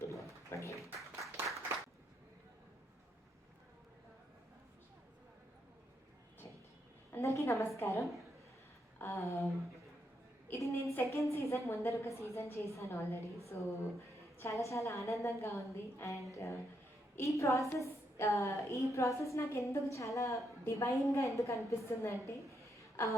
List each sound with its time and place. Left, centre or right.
0.5 s a woman's voice: left
0.9 s applause: right
7.1 s a woman's voice: left
10.5 s a woman's voice: left